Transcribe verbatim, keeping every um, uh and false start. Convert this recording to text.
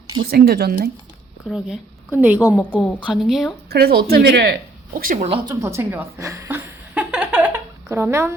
못생겨졌네. 그러게. 근데 이거 먹고 가능해요? 그래서 오트밀을 혹시 몰라서 좀 더 챙겨왔어요. 그러면.